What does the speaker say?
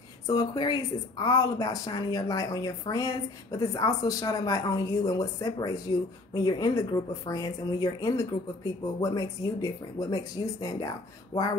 So Aquarius is all about shining your light on your friends, but this is also shining light on you and what separates you when you're in the group of friends and when you're in the group of people, what makes you different, what makes you stand out. Why are